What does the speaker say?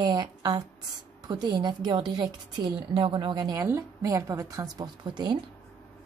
Är att proteinet går direkt till någon organell med hjälp av ett transportprotein.